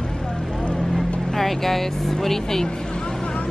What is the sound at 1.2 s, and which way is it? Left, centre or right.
Speech, centre.